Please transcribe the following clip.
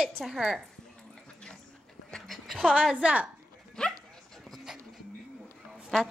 To her. Paws up. That's